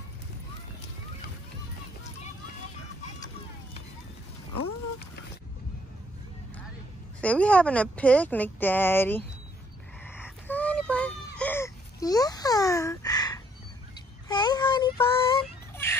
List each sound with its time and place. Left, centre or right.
7.2 s speech: centre
10.4 s baby cry: centre
14.2 s a sound: centre